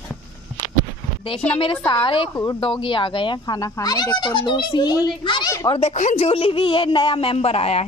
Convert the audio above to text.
देखना मेरे सारे डॉगी आ गए हैं खाना खाने। देखो लूसी और देखो जूली भी, ये नया मेंबर आया है।